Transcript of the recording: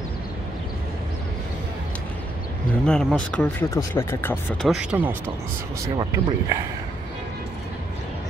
Nu närmast ska vi försöka släcka kaffetörsten någonstans och se vart det blir.